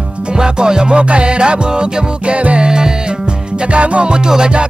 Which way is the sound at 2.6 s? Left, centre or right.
Right.